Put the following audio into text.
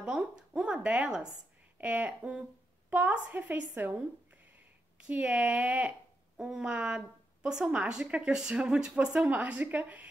Bom? Uma delas é um pós-refeição, que é uma poção mágica, que eu chamo de poção mágica.